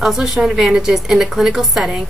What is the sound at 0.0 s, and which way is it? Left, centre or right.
A woman's voice, centre.